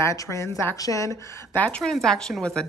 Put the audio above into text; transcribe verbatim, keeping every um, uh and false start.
That transaction, that transaction was a